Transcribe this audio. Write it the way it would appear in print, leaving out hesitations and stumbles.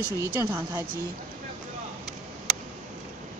属于正常开机。